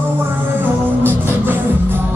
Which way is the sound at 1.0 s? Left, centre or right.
Right.